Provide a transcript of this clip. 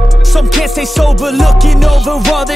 Some can't stay sober, looking over all the